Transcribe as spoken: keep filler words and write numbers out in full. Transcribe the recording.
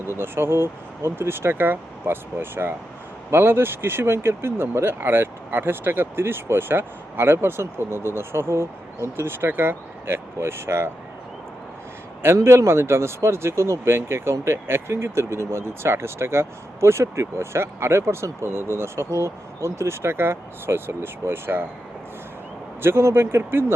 প্রণোদনা সহ উনত্রিশ টাকা পাঁচ পয়সা। বাংলাদেশ কৃষি ব্যাংকের পিন নম্বরে আড়াই আঠাশ টাকা তিরিশ পয়সা, আড়াই পার্সেন্ট প্রণোদনা সহ উনত্রিশ টাকা এক পয়সা। NBL money transfer যে কোনো ব্যাংক অ্যাকাউন্টে এক রিঙ্গিতের বিনিময়ে দিচ্ছে আঠাশ টাকা পঁয়ষট্টি পয়সা, আড়াই পার্সেন্ট প্রণোদনা সহ উনত্রিশ টাকা ছয়চল্লিশ পয়সা। যে কোনো ব্যাংকের পিন।